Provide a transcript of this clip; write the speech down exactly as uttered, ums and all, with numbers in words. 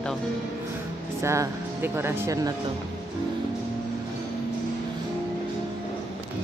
To sa dekorasyon na to.